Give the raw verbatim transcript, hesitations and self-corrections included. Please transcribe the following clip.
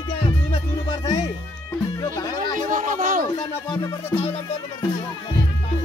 त्यहाँ उयोमा चुन्नुपर्छ है, त्यो भाँडो राखेको कपडामा उता नपर्नु पर्छ, ताउलामा पर्नुपर्छ।